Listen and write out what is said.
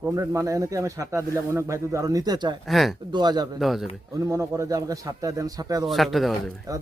কম rate মানে এনেকে আমি 7টা দিলাম, অনেক ভাই যদি আরো নিতে চায় দেওয়া যাবে। দেওয়া যাবে। উনি মনে করে যে আমাকে 7টা দেন, 7টা দেওয়া যাবে। 7টা দেওয়া যাবে। এরা।